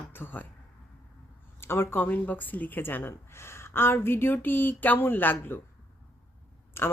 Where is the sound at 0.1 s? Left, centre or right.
Left.